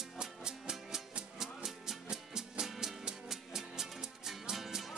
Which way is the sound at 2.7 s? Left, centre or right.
Centre.